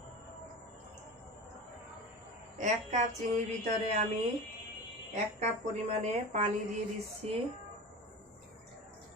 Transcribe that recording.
1 cup চিনির ভিতরে আমি 1 কাপ পরিমাণে পানি দিয়ে দিচ্ছি।